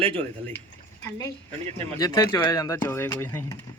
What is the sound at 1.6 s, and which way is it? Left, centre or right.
Speech, right.